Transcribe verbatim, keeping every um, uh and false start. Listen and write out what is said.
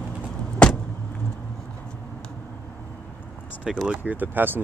Let's take a look here at the passenger.